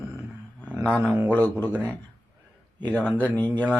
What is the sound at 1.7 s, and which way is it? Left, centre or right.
Speech, right.